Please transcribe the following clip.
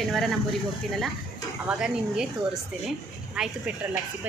ಶನಿವಾರ ನಮ್ಮೂರಿಗೆ ಹೋಗ್ತೀನಲ್ಲ, ಆವಾಗ ನಿಮಗೆ ತೋರಿಸ್ತೀನಿ. ಆಯಿತು, ಪೆಟ್ರೋಲ್ ಹಾಕ್ಸಿ.